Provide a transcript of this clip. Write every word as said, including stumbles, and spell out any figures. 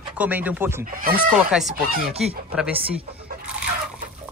Comendo um pouquinho. Vamos colocar esse pouquinho aqui pra ver se...